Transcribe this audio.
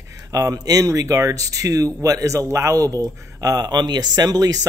In regards to what is allowable on the assembly side.